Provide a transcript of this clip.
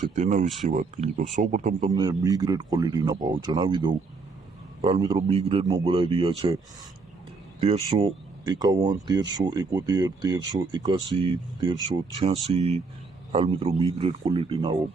તેના વિશે વાત કરીએ તો સૌપ્રથમ તમને બી ગ્રેડ ક્વોલિટીના ભાવ જણાવી દઉં. હાલ મિત્રો, બી ગ્રેડમાં બોલાઈ રહ્યા છે 1351, 1371, 1381, 1386. હાલ મિત્રો, બી ગ્રેડ ક્વોલિટીના.